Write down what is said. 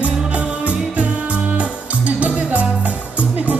Una bobita, mejor te vas, mejor.